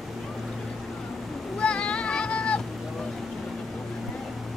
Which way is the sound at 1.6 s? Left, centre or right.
Left.